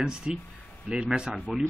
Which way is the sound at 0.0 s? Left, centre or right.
Centre.